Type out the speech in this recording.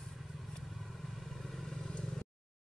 (no speech)